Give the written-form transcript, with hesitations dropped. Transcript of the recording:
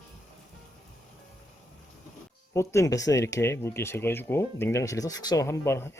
뽀뜬 배스는 이렇게 물기 제거해주고 냉장실에서 숙성을 한번.